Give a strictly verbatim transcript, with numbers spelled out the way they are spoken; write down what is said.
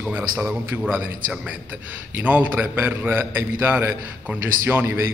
Come era stata configurata inizialmente. Inoltre, per evitare congestioni veicolari